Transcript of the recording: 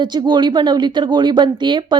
त्याची गोळी बनवली तर गोळी बनतीये, पण.